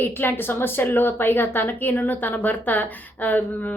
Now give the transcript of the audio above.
ఇట్లాంటి సమస్యల్లో పైగా తనకిను తన భర్త.